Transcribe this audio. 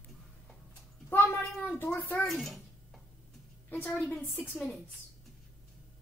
Bro, I'm not even on door 30. And it's already been 6 minutes.